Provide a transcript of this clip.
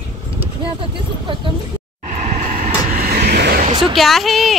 मी आता 30 रुपये कमी. इसको क्या है?